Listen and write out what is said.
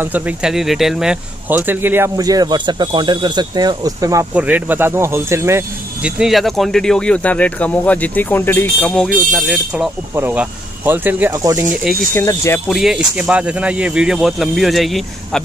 500 रुपये की थैली रिटेल में। होलसेल के लिए आप मुझे व्हाट्सएप पर कॉन्टैक्ट कर सकते हैं, उस पर मैं आपको रेट बता दूंगा। होलसेल में जितनी ज़्यादा क्वांटिटी होगी उतना रेट कम होगा, जितनी क्वांटिटी कम होगी उतना रेट थोड़ा ऊपर होगा होलसेल के अकॉर्डिंग। एक इसके अंदर जयपुरी है। इसके बाद इतना ये वीडियो बहुत लंबी हो जाएगी। अभी।